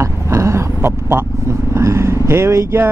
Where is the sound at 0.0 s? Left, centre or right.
Right.